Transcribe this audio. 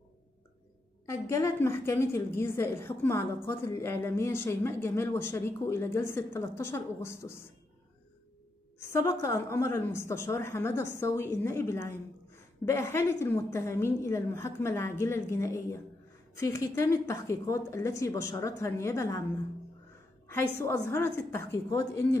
أجلت محكمة الجيزة الحكم على قاتل الإعلامية شيماء جمال وشريكه إلى جلسة 13 أغسطس. سبق أن أمر المستشار حمادة الصاوي النائب العام بإحالة المتهمين إلى المحاكمة العاجلة الجنائية في ختام التحقيقات التي بشرتها النيابة العامة، حيث أظهرت التحقيقات أن.